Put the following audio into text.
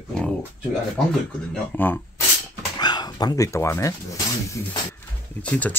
그리고 저기 안에 방도 있거든요. 방도 있다고 하네. 네, 방이 있긴 있어요. 진짜.